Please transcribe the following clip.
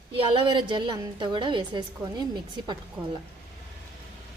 ఈ aloe vera gel అంతా కూడా వేసేసుకొని మిక్సీ పట్టుకోవాలి.